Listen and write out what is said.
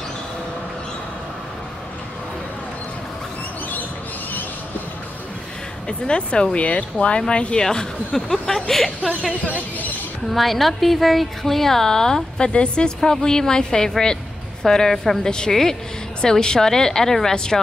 Isn't that so weird? Why am I here? Why am I here? Might not be very clear, but this is probably my favorite photo from the shoot. So we shot it at a restaurant.